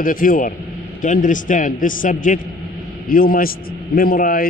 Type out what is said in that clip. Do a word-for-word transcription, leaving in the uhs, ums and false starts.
The viewer to understand this subject, you must memorize.